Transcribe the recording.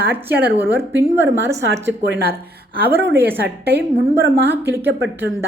சாட்சியாளர் ஒருவர் பின்வருமாறு சாட்சி கூறினார். அவருடைய சட்டை முன்புறமாக கிழிக்கப்பட்டிருந்த.